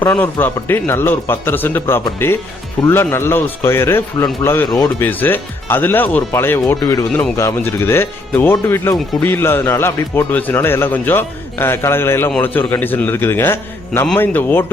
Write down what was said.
சூப்பரான ஒரு ப்ராப்பர்ட்டி, நல்ல ஒரு 10.5 சென்ட் ப்ராப்பர்ட்டி, ஃபுல்லாக நல்ல ஒரு square, full and ஃபுல்லாகவே ரோடு பேஸு. அதில் ஒரு பழைய ஓட்டு வீடு வந்து நமக்கு அமைஞ்சிருக்குது. இந்த ஓட்டு வீட்டில் உங்க குடி இல்லாதனால அப்படி போட்டு வச்சனால எல்லாம் கொஞ்சம் களைகளையெல்லாம் முளைச்ச ஒரு கண்டிஷனில் இருக்குதுங்க. நம்ம இந்த ஓட்டு